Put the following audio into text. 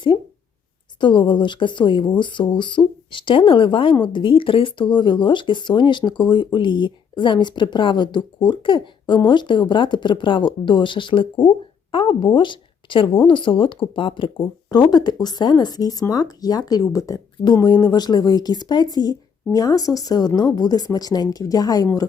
Столова ложка соєвого соусу. Ще наливаємо 2-3 столові ложки соняшникової олії. Замість приправи до курки ви можете обрати приправу до шашлику або ж червону солодку паприку. Робите усе на свій смак, як любите. Думаю, неважливо, які спеції, м'ясо все одно буде смачненьке. Вдягаємо.